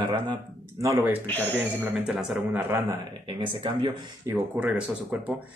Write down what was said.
Rana, no lo voy a explicar bien, simplemente lanzaron una rana en ese cambio y Goku regresó a su cuerpo.